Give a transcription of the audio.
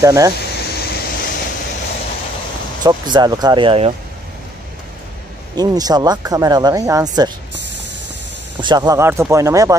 Çok güzel bir kar yağıyor. İnşallah kameralara yansır. Uşaklar kartopu oynamaya başladı.